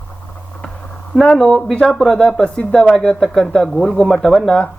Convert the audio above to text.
ನಾನು ಬಿಜಾಪುರದ ಪ್ರಸಿದ್ಧವಾಗಿರತಕ್ಕಂಥ ಗೋಲ್ಗುಮ್ಮಟವನ್ನು.